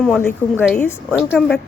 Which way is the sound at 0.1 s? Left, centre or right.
Centre.